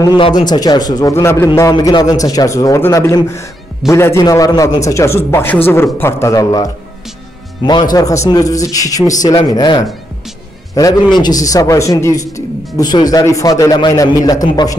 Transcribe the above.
Adını çəkərsiniz, orada nə bilim Namiqin adını çəkərsiniz, orada nə bilim Bledinaların adını çəkərsiniz, başınızı vurub partladarlar. Monitor arxasında özünüzü kişi kimi hiss eləməyin, hə? Elə bilməyin ki, siz sabah üçün bu sözləri ifadə eləməklə millətin başına.